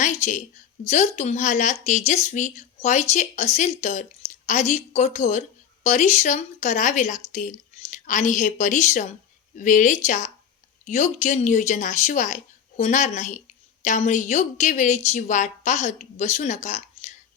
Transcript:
म्हणायचे, जर तुम्हाला तेजस्वी व्हायचे असेल तर आधी कठोर परिश्रम करावे लागतील आणि हे परिश्रम वेळेच्या योग्य नियोजनाशिवाय होणार नाही. त्यामुळे योग्य वेळेची वाट पाहत बसू नका.